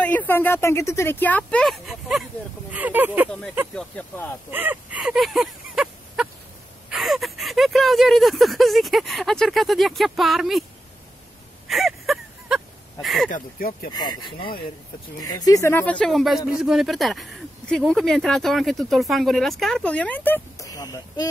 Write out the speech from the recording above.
Infangata anche tutte le chiappe. Non fa vedere come mi hai ridotto a me che ti ho acchiappato. E Claudio è ridotto così che ha cercato di acchiapparmi. Ha cercato, ti ho acchiappato, se no facevo un bel Sì, se no facevo un bel sbrisgone per terra. Sì, comunque mi è entrato anche tutto il fango nella scarpa, ovviamente. Vabbè.